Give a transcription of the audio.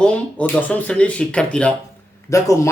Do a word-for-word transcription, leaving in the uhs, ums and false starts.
নবম ও দশম শ্রেণীর শিক্ষার্থীরা, দেখো।